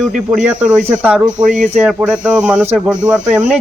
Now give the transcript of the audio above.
উটি পড়িয়া তো রয়েছে, তারও পড়ে গেছে। এরপরে তো মানুষের ঘর দুয়ার তো এমনি।